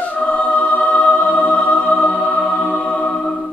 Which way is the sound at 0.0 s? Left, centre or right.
Left.